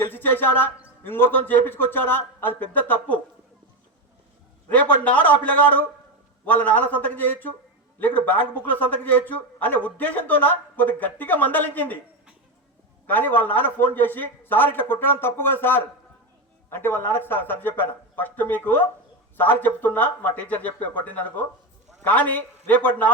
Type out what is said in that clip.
తెలిసి చేశాడా, ఇంకొకరితో చేపించుకొచ్చాడా, అది పెద్ద తప్పు. రేపటి నాడు ఆ పిల్లగాడు వాళ్ళ నాన్న సంతకం చేయొచ్చు, లేకుంటే బ్యాంక్ బుక్లో సంతకం చేయొచ్చు అనే ఉద్దేశంతోన కొద్దిగా గట్టిగా మందలించింది. కానీ వాళ్ళ నాన్న ఫోన్ చేసి, సార్ ఇట్లా కొట్టడం తప్పు కదా సార్ అంటే వాళ్ళ నాన్నకు సార్ చెప్పాను, ఫస్ట్ మీకు సార్ చెప్తున్నా, మా టీచర్ చెప్పి కొట్టినందుకు, కానీ రేపటి నాడు.